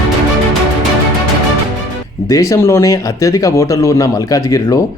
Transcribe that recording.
దేశంలోనే అత్యధిక ఓటర్లు ఉన్న మల్కాజ్గిరిలో